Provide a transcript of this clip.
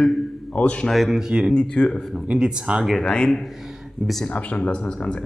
Ausschneiden hier in die Türöffnung, in die Zarge rein, ein bisschen Abstand lassen, das Ganze.